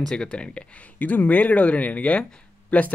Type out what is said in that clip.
ಸಿಗುತ್ತೆ ನಿನಗೆ. ಇದು ಮೇಲ್ಗಡೆ ಹೋದರೆ ನಿನಗೆ ಪ್ಲಸ್.